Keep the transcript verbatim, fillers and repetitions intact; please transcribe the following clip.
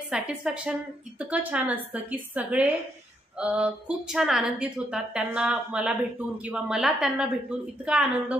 Satisfaction इतकं छान असतं की सगळे खूप छान आनंदित होतात त्यांना मला भेटून किंवा मला त्यांना भेटून इतका आनंद.